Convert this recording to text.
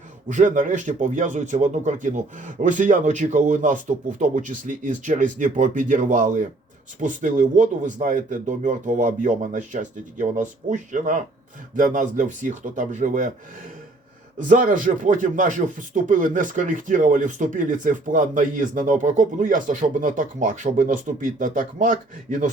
Вже нарешті пов'язуються в одну картину. Росіяни очікували наступу, в тому числі і через Дніпро підірвали. Спустили воду, ви знаєте, до мертвого об'єму, на щастя, тільки вона спущена для нас, для всіх, хто там живе. Зараз же потім наші вступили, не скорректировали, вступили це в план наїзд на Новопрокоп. Ну, ясно, щоб на Токмак, щоб наступити на Токмак і.